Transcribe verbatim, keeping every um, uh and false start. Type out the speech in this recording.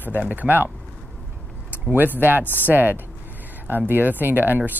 For them to come out. With that said, um, the other thing to understand